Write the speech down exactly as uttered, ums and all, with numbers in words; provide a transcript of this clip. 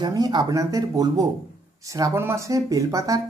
আমি আপনাদের বলবো শ্রাবণ মাসে বেলপাতার।